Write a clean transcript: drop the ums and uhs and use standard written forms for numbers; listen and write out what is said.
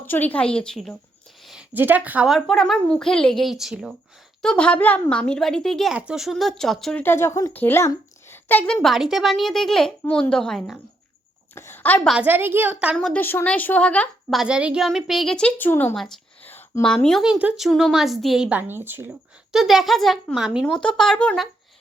চচ্চড়ি খাইয়েছিল, যেটা খাওয়ার পর আমার মুখে লেগেই ছিল। তো ভাবলাম মামির বাড়িতে গিয়ে এত সুন্দর চচ্চড়িটা যখন খেলাম, তো একদিন বাড়িতে বানিয়ে দেখলে মন্দ হয় না। আর বাজারে গিয়েও তার মধ্যে সোনায় সোহাগা, বাজারে গিয়েও আমি পেয়ে গেছি চুনো মাছ। মামিও কিন্তু চুনো মাছ দিয়েই বানিয়েছিল। তো দেখা যাক, মামির মতো পারবো না।